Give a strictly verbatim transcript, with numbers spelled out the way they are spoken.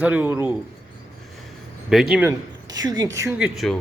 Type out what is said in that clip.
사료로 먹이면 키우긴 키우겠죠.